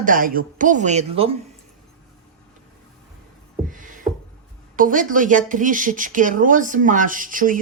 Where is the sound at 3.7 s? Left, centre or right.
Right.